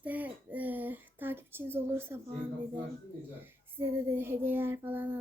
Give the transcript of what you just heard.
İşte takipçiniz olursa falan dedi. Size de hediyeler falan.